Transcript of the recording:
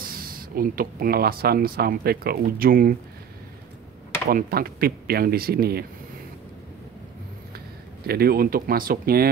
Untuk pengelasan sampai ke ujung kontak tip yang di sini ya. Jadi untuk masuknya